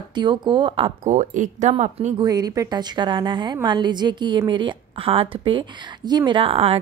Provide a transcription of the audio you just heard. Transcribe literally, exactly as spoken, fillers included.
पत्तियों को आपको एकदम अपनी गुहेरी पे टच कराना है। मान लीजिए कि ये मेरे हाथ पे, ये मेरा।